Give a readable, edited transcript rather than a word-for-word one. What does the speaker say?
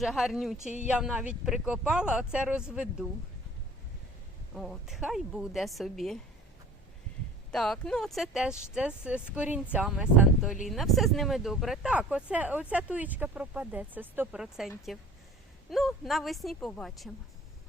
Гарнючий, я навіть прикопала, оце розведу. От, хай буде собі. Так, ну це теж це з корінцями Сантоліна. Все з ними добре. Так, оця туєчка пропаде, це 100%. Ну, навесні побачимо.